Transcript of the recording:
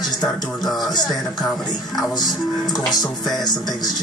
Just started doing stand-up comedy. I was going so fast and things.